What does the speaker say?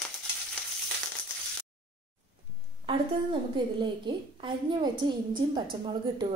അടുത്തത് നമുക്ക് ഇതിലേക്ക് അരിഞ്ഞു വെച്ച് ഇഞ്ചിയും പച്ചമുളകും ഇട്ട്